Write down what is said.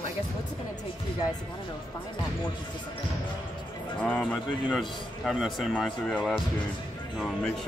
I guess what's it going to take for you guys to kind of find that more consistent rhythm? I think, just having that same mindset we had last game, make sure.